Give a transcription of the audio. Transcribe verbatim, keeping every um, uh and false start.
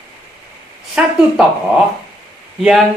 Satu tokoh yang